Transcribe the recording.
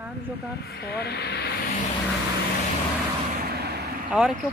Jogaram fora. A hora que eu